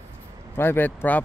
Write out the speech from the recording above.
Private property.